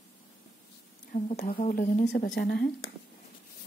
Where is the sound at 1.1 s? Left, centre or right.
Left.